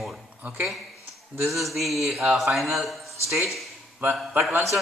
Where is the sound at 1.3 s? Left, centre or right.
Centre.